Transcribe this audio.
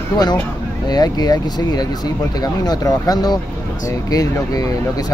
Bueno, hay que seguir por este camino, trabajando, que es lo que.